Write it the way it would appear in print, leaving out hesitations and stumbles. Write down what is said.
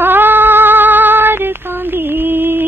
কাঁদি।